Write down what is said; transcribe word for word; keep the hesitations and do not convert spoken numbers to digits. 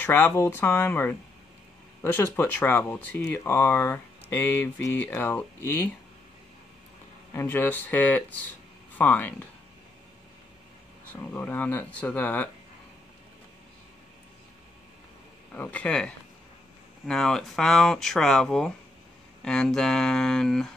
Travel time, or let's just put travel, T R A V L E, and just hit find. So we'll go down to that. Okay, now it found travel, and then